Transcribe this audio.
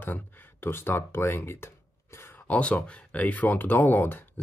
To start playing it. Also, if you want to download